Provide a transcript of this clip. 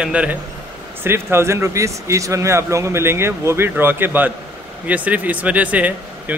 अंदर है। सिर्फ 1000 rupees each one में आप लोगों को मिलेंगे, वो भी ड्रॉ के बाद। ये सिर्फ इस वजह से है।